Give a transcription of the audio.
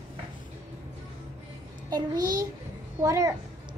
And we water.